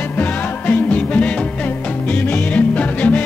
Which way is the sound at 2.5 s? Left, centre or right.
Left.